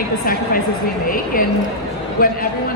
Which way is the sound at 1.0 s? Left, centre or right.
Left.